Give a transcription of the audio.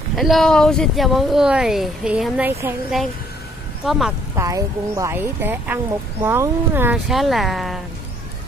Hello, xin chào mọi người. Thì hôm nay Khang đang có mặt tại quận 7 để ăn một món khá là.